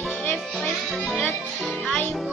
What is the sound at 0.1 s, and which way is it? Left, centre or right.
Music, left.